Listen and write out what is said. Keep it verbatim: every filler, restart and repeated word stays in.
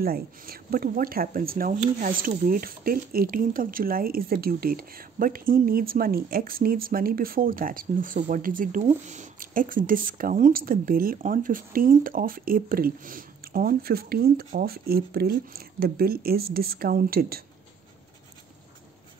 But what happens now? He has to wait till eighteenth of July is the due date, but he needs money. X needs money before that. So what does he do? X discounts the bill on fifteenth of April. On fifteenth of April, the bill is discounted.